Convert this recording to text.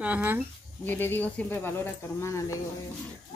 Yo le digo siempre valora a tu hermana, le digo yo.